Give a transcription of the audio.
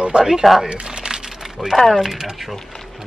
What have you got? Or you can eat natural.